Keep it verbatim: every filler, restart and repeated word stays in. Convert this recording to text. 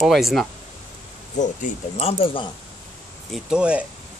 Ovaj zna. Ko ti? Pa znam da znam. I to je.